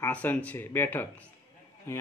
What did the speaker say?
આસન છે, બેઠક. અહીંયા.